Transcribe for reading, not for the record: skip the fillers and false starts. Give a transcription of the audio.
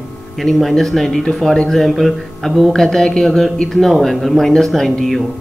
यानी -90। तो for example अब वो कहता है कि अगर इतना हो एंगल -90 हो।